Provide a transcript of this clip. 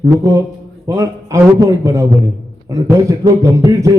લોકો પણ આવો પણ એક બનાવ બન્યો અને ડ્રગ્સ એટલો ગંભીર છે.